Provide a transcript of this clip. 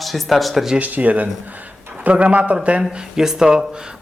341. Programator ten jest to